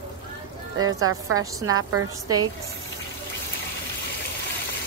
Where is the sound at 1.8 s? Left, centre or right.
Right.